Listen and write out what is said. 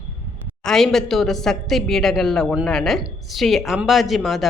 51 சக்தி பீடங்களில் ஒன்றான ஸ்ரீ அம்பாஜி மாதா.